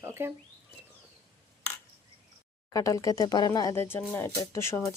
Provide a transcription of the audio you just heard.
ওকে, কাঁঠাল খেতে পারে না, এদের জন্য এটা একটু সহজ।